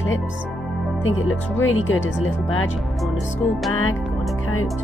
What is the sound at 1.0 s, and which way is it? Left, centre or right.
Speech, left.